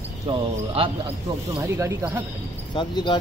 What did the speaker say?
तो आप तो तुम्हारी गाड़ी कहाँ खड़ी? साहब जी गाड़ी।